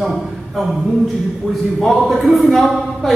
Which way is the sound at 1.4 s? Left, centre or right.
Centre.